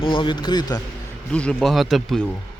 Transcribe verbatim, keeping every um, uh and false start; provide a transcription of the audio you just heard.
Була відкрита, дуже багато пилу.